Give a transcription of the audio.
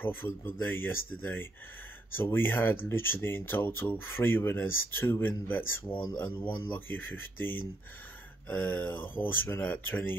Profitable day yesterday. So we had literally in total 3 winners, 2 WynnBETS 1 and 1 lucky 15 horse winner at 20.